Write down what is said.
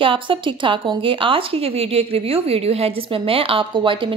कि आप सब ठीक ठाक होंगे। आज की ये वीडियो एक रिव्यू वीडियो है जिसमें मैं आपको विटामिन।